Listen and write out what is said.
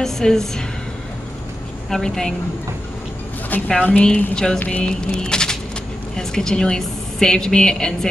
This is everything. He found me, he chose me, he has continually saved me and saved.